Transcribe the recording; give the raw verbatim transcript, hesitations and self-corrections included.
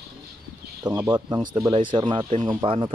Itong about ng stabilizer natin kung paano.